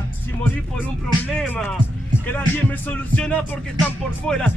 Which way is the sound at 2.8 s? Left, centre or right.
Centre.